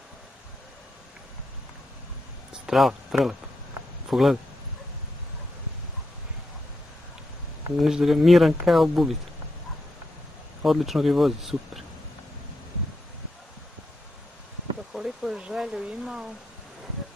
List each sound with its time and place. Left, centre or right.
2.5 s speech: centre
7.7 s speech: centre
10.6 s speech: centre
15.0 s a sound: centre